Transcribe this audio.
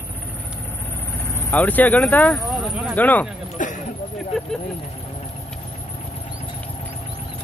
આવડશે ગણતા? ગણો.